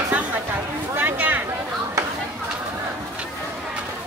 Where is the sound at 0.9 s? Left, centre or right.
Right.